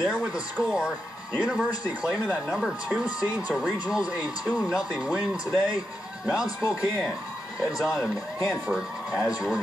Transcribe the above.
There with the score. University claiming that number 2 seed to regionals, a 2-0 win today. Mount Spokane heads on to Hanford as your